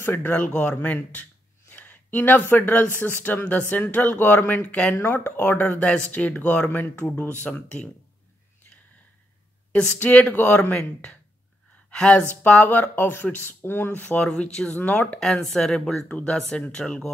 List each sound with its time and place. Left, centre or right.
0.0 s speech: left
4.9 s speech: left
9.9 s speech: centre
10.8 s speech: centre
15.1 s speech: centre